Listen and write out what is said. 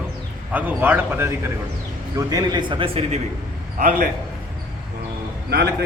ಹಾಗೂ ವಾರ್ಡ್ ಪದಾಧಿಕಾರಿಗಳು ಇವತ್ತೇನಿಲ್ಲಿ ಸಭೆ ಸೇರಿದ್ದೀವಿ. ಆಗಲೇ 4ನೇ.